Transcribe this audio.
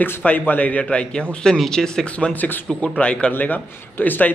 65 वाला area try किया, उससे नीचे 6162 को ट्राई कर लेगा। तो इस टाइप।